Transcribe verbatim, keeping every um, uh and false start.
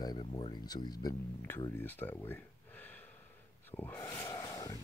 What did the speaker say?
Time in morning, so he's been courteous that way. So.